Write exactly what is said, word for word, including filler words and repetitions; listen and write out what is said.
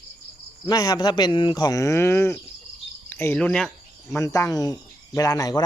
ไม่ครับ ถ้าเป็นของ ไอ้รุ่นเนี้ย มันตั้งเวลาไหนก็ได้